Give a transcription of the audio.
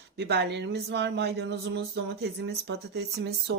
Biberlerimiz var, maydanozumuz, domatesimiz, patatesimiz, soğan.